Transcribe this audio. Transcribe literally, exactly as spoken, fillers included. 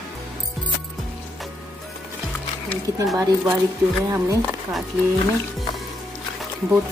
कितने बारीक बारीक जो है हमने काट लिए इन्हें। बहुत।